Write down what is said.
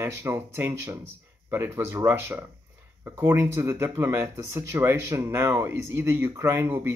National tensions, but it was Russia. According to the diplomat, the situation now is either Ukraine will be